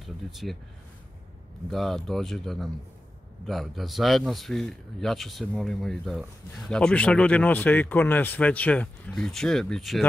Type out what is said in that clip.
Tradicije, da dođe da nam, da zajedno svi jače se molimo i da jače Obično ljudi nose ikone, sveće. Biće.